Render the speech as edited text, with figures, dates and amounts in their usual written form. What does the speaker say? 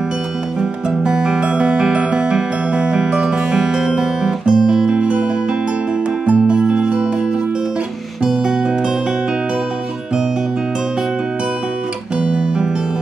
(no speech)